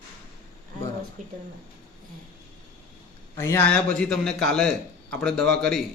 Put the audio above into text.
આ હોસ્પિટલમાં. અહીંયા આવ્યા પછી તમને કાલે આપણે દવા કરી.